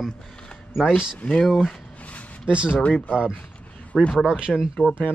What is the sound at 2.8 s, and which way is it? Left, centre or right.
Speech, left.